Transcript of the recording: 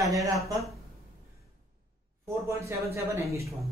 आ जाएगा आपका 4.77 एंगस्ट्रॉम।